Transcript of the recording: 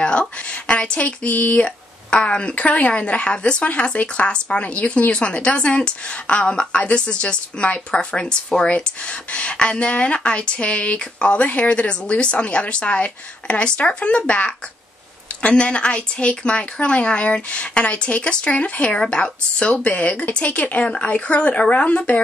And I take the curling iron that I have. This one has a clasp on it. You can use one that doesn't. This is just my preference for it. And then I take all the hair that is loose on the other side and I start from the back. And then I take my curling iron and I take a strand of hair about so big. I take it and I curl it around the